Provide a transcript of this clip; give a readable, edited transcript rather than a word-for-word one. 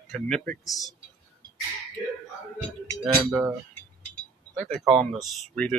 Knipex. And I think they call them the Swedish.